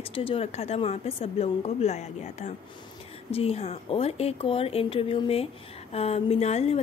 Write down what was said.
जो रखा था वहाँ पे सब लोगों को बुलाया गया था। जी हाँ, और एक और इंटरव्यू में मिनाल ने।